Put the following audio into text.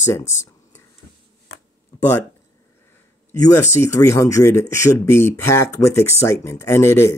Since. But UFC 300 should be packed with excitement, and it is.